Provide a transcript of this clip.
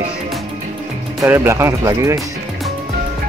Kita ada belakang satu lagi guys.